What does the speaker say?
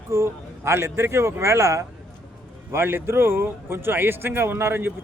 వాళ్ళిద్దరికీ ఒకవేళ వాళ్ళిద్దరూ కొంచెం అయిష్టంగా ఉన్నారని చెప్పి.